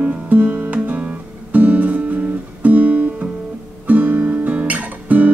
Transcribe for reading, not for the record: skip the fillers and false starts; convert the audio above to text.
(no speech)